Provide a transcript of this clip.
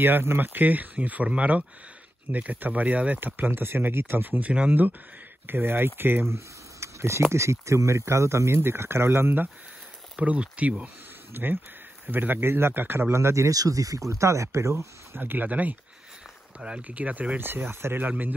Ya nada más que informaros de que estas variedades, estas plantaciones aquí están funcionando, que veáis que sí, que existe un mercado también de cáscara blanda productivo, ¿eh? Es verdad que la cáscara blanda tiene sus dificultades, pero aquí la tenéis. Para el que quiera atreverse a hacer el almendruco.